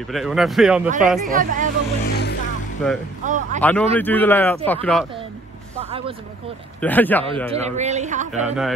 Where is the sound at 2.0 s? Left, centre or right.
Left.